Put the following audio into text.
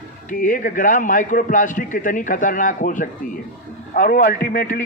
कि 1 ग्राम माइक्रोप्लास्टिक कितनी खतरनाक हो सकती है और वो अल्टीमेटली।